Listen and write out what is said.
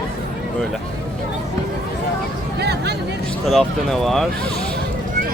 Böyle. Şu tarafta ne var?